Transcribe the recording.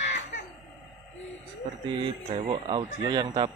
Seperti brewok audio yang